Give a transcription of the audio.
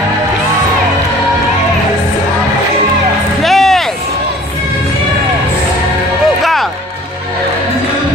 Yes. Oh, God.